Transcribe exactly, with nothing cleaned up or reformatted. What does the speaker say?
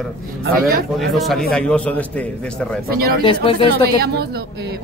Haber podido salir airoso de este, de este reto. Señor, ¿no? Después de esto veíamos lo, eh,